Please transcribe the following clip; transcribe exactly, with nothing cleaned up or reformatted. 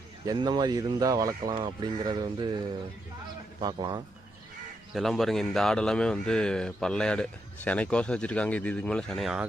எந்த மாதிரி இருந்தால் வளர்க்கலாம் அப்படிங்கிறத வந்து பார்க்கலாம். இதெல்லாம் பாருங்கள், இந்த ஆடெல்லாமே வந்து பல்லையாடு செனைக்கோசம் வச்சுருக்காங்க. இது இதுக்கு மேலே செனை ஆக.